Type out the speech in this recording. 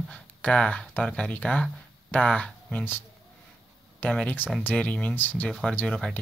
का तरकारी का, टा means Tamarix and xeri means for xerophytic.